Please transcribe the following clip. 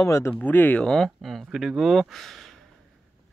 아무래도 물이에요. 그리고.